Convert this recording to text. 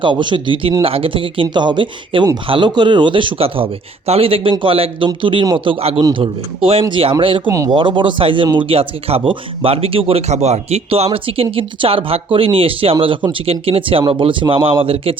অবশ্যই 2-3 দিন আগে থেকে কিনতে হবে এবং ভালো করে রোদে শুকাতে হবে, তাহলেই দেখবেন কয়লা একদম তুরির মতো আগুন ধরবে। OMG, আমরা এরকম বড় বড় সাইজের মুরগি আজকে খাবো, বারবিকিউ করে খাবো আর কি। তো আমরা চিকেন কিন্তু 4 ভাগ করে নিয়ে এসেছি। আমরা যখন চিকেন কিনেছি আমরা বলেছি মামা আমাদেরকে